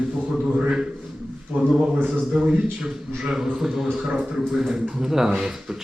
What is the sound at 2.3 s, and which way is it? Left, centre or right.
Speech, centre.